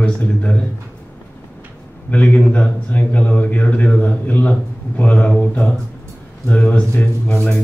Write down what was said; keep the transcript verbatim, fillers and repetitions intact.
ಭಾಗವಹಿಸಲಿದ್ದಾರೆ. ಬೆಳಗಿಂದ ಸಾಯಂಕಾಲವರೆಗೆ ಎರಡು ದಿನದ ಎಲ್ಲ ಉಪಹಾರ, ಊಟದ ವ್ಯವಸ್ಥೆ ಮಾಡಲಾಗಿದೆ.